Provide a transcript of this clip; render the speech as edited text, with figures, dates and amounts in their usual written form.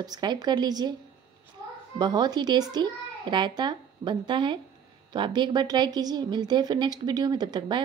Subscribe कर लीजिए। बहुत ही टेस्टी रायता बनता है, तो आप भी एक बार ट्राई कीजिए। मिलते हैं फिर नेक्स्ट वीडियो में, तब तक बाय।